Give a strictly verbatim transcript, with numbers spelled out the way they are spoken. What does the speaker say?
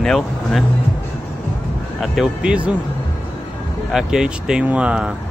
Né? Até o piso. Aqui a gente tem uma.